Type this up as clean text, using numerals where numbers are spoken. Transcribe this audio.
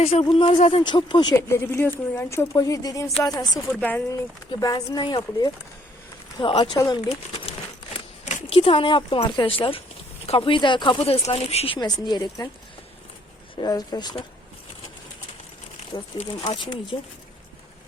Arkadaşlar, bunlar zaten çöp poşetleri biliyorsunuz. Yani çöp poşet dediğim zaten sıfır benzinden yapılıyor. Şöyle açalım bir. İki tane yaptım arkadaşlar. Kapı da ıslanıp şişmesin diyerekten. Şöyle arkadaşlar. Göstereyim, açayım iyice.